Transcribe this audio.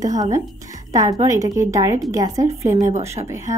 হবে। তারপর এটাকে ডাইরেক্ট গ্যাসের ফ্লেমে বসাবে। হ্যাঁ।